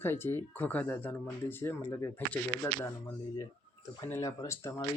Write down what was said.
દેખાય છે ઘોઘા દાદાનું મંદિર છે, મતલબ કે ભેચડિયા દાદાનું મંદિર છે. તો ફાઇનલી આપણે રસ્તામાં આવી.